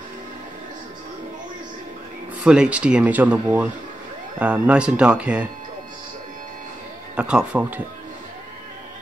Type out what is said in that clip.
Full HD image on the wall, nice and dark here. I can't fault it.